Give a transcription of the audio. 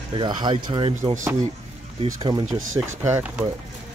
They got High Times, don't sleep. These come in just 6-pack, but